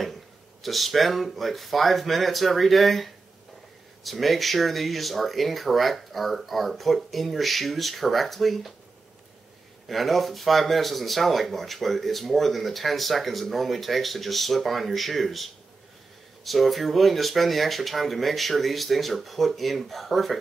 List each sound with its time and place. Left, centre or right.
0.0 s speech: centre
9.8 s speech: centre